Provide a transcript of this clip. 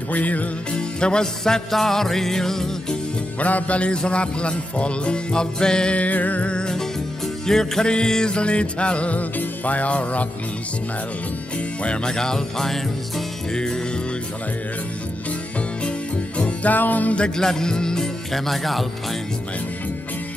Wheel to a set our reel, with our bellies rattling full of beer. You could easily tell by our rotten smell where McAlpine's usually is. Down the Glen came McAlpine's men.